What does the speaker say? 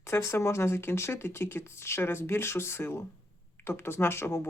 Це все можна закінчити тільки через більшу силу. Тобто з нашого боку.